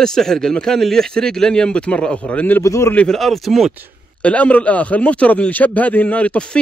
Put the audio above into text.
تحرق المكان اللي يحترق لن ينبت مرة أخرى، لأن البذور اللي في الأرض تموت. الأمر الآخر، المفترض أن اللي شب هذه النار يطفي.